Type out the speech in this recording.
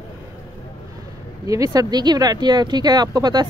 ये भी सर्दी की वैरायटी है, ठीक है। आपको पता है।